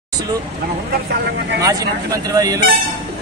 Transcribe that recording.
మాజీ ముఖ్యమంత్రి వర్యులు.